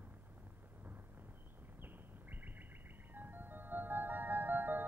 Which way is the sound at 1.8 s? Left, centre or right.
Right.